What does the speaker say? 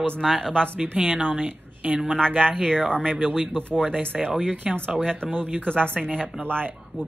Was not about to be paying on it. And when I got here, or maybe a week before, they say, oh, you're canceled. We have to move you. Because I've seen it happen a lot with